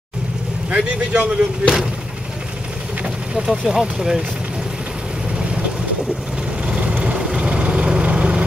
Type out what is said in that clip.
Nee, niet met Jan de Lul. Dat was je hand geweest.